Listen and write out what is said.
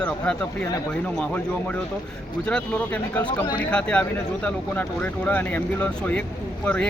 અફરાતફરી અને ભયનો માહોલ જોવા મળ્યો હતો. ગુજરાત ફ્લોરોકેમિકલ્સ કંપની ખાતે આવીને જોતા લોકોના ટોળે ટોળા અને એમ્બ્યુલન્સો એક ઉપર એક.